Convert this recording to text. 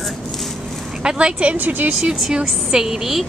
I'd like to introduce you to Sadie.